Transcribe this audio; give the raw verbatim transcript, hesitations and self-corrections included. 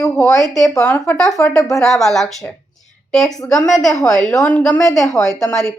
હોય તે પણ ફટાફટ ભરાવા લાગશે. ટેક્સ ગમે તે હોય, લોન ગમે તે હોય, તમારી.